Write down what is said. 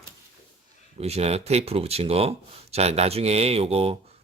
보이시나요? 테이프로 붙인 거. 자, 나중에 요거.